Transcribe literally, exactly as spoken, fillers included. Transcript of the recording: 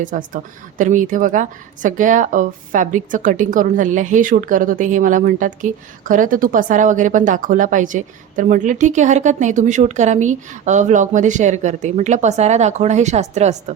असतं. तर मी इथे बघा, सगळ्या फॅब्रिकचं कटिंग करून झालेलं आहे. हे शूट करत होते. हे मला म्हणतात की खरं तर तू पसारा वगैरे पण दाखवला पाहिजे. तर म्हटलं ठीक आहे, हरकत नाही, तुम्ही शूट करा, मी व्लॉगमध्ये शेअर करते. म्हटलं पसारा दाखवणं हे शास्त्र असतं.